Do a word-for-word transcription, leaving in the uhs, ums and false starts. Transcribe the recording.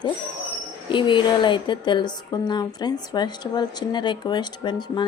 ఈ వీడియోలో అయితే తెలుసుకుందాం friends. First of all చిన్న రిక్వెస్ట్ ఫ్రెండ్స్, మన.